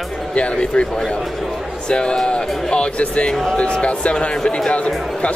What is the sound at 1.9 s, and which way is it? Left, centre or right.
Speech, left.